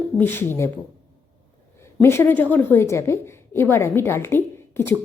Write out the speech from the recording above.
মিশিয়ে নেব। মেশানো যখন হয়ে যাবে, এবার আমি ডালটি কিছু।